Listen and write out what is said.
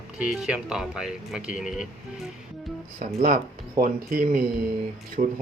ที่เชื่อมต่อไปเมื่อกี้นี้ สำหรับคนที่มีชุด